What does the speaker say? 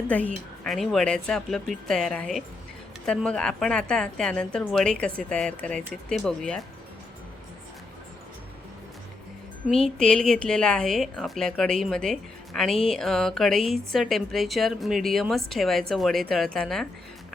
दही आणि वड्याचं आपलं पीठ तयार आहे. तर मग आपण आता त्यानंतर वडे कसे तयार करायचे ते बघूयात. मी तेल घेतलेलं आहे आपल्या कढईमध्ये आणि कढईचं टेम्परेचर मीडियमच ठेवायचं वडे तळताना.